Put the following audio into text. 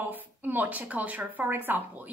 Moche culture, for example.